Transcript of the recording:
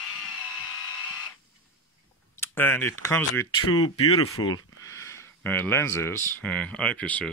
And it comes with two beautiful lenses, eyepieces.